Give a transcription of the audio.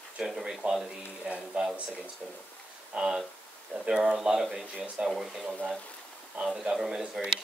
Gender equality and violence against women. There are a lot of NGOs that are working on that. The government is very